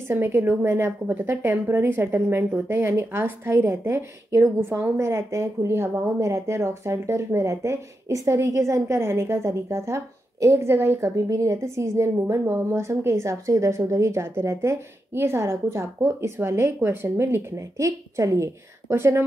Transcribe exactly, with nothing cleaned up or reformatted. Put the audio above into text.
समय के लोग मैंने आपको बताया था टेम्पररी सेटलमेंट होते हैं, यानी अस्थायी रहते हैं। ये लोग गुफाओं में रहते हैं, खुली हवाओं में रहते हैं, रॉक शेल्टर में रहते हैं। इस तरीके से इनका रहने का तरीका था। एक जगह ये कभी भी नहीं रहते, सीजनल मूवमेंट, मौसम के हिसाब से इधर से उधर ही जाते रहते हैं। ये सारा कुछ आपको इस वाले क्वेश्चन में लिखना है, ठीक। चलिए क्वेश्चन नंबर।